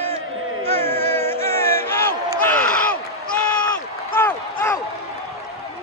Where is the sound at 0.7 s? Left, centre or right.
Centre.